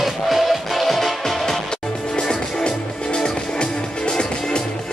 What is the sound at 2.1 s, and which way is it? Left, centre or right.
Music, left.